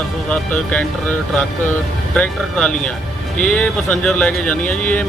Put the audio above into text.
407، canter, truck, tractor, ٹرالیاں، ایہہ پیسنجر لے کے جاندیاں جی۔ ایہہ۔